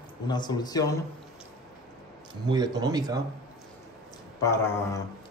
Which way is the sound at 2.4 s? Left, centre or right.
Centre.